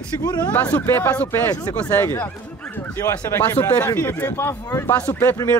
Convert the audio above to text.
Segurando. Passa o pé, que você consegue. Eu acho que você vai quebrar essa fibra. Passa o pé primeiro. Passa o pé primeiro.